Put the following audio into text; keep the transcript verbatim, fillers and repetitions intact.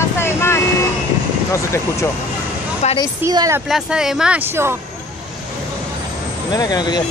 Plaza de Mayo. No se te escuchó. Parecido a la Plaza de Mayo. No era que no quería.